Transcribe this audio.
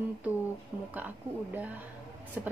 Untuk muka aku udah seperti